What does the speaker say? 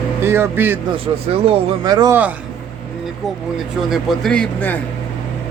І обідно, що село вимира, нікому нічого не потрібне.